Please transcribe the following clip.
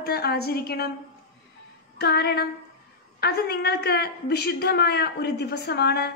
ആചരിക്കണം. കാരണം അത് നിങ്ങൾക്ക് വിശുദ്ധമായ ഒരു ദിവസമാണ്.